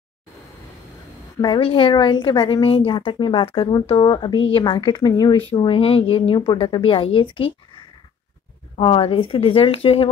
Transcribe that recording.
Bible hair oil के बारे में जहाँ तक मैं बात करूँ तो अभी ये मार्केट में न्यू इशू हुए हैं, ये न्यू प्रोडक्ट अभी आई है इसकी, और इसके रिज़ल्ट जो है वो।